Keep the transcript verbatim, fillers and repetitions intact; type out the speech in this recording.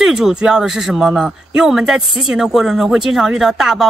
最主主要的是什么呢？因为我们在骑行的过程中会经常遇到大包。